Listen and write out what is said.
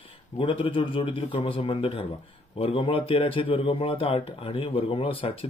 गुणोत्तर जोडीतील क्रमसंबंध ठरवा. वर्गमुळात 13 छेद वर्गमुळात 8 आणि वर्गमुळात 7 छेद.